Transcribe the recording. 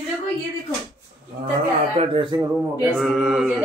देखो, ये देखो, आपका ड्रेसिंग रूम हो गया।